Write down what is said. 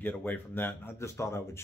Get away from that. And I just thought I would